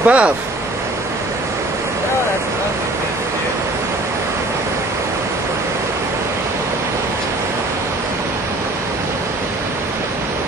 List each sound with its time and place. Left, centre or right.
0.0 s speech: right